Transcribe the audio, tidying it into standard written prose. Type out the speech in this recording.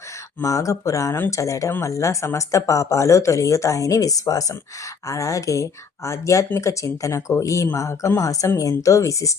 మాఘపురాణం చదవడం వల్ల సమస్త పాపాలు తొలగుతాయని విశ్వాసం. అలాగే ఆధ్యాత్మిక చింతనకు ఈ మాఘమాసం ఎంతో విశిష్టం.